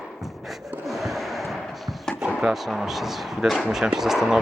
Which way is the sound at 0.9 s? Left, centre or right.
Centre.